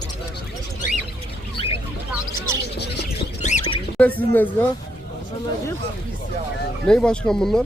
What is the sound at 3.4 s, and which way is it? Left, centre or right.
Bird, left.